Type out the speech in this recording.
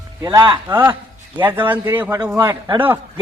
પેલા હા. ઘેર જવાનું કરીએ ફટોફટ. હેડો.